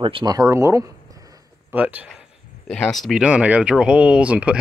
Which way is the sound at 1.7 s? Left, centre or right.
Right.